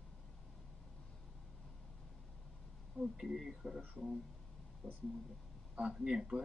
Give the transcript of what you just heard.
Окей, хорошо. Посмотрим. А, не,